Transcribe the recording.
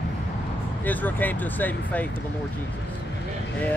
Israel came to a saving faith of the Lord Jesus.